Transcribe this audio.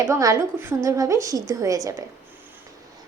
এবং আলু খুব সুন্দরভাবে সিদ্ধ হয়ে যাবে।